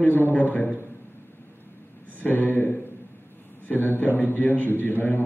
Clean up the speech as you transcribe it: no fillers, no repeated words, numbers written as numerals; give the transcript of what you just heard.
Maison de retraite. C'est l'intermédiaire, je dirais,